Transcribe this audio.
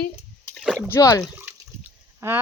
জল।